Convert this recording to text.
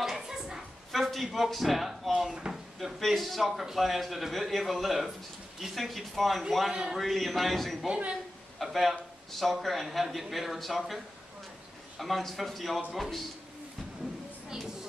50 books out on the best soccer players that have ever lived. Do you think you'd find one really amazing book about soccer and how to get better at soccer? Amongst 50 odd books? Yes.